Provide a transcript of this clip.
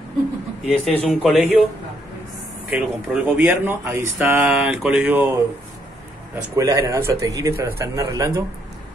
Y este es un colegio que lo compró el gobierno. Ahí está el colegio, la Escuela General Anzoátegui, mientras la están arreglando.